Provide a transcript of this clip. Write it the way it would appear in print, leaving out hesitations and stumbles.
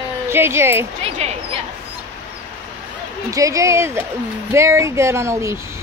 JJ. JJ, yes. JJ is very good on a leash.